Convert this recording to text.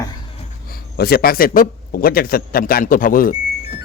พอเสียบปลั๊กเสร็จปุ๊บผมก็จะทำการกด power.